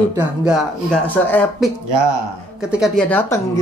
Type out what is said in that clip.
Udah nggak se-epic ketika dia datang.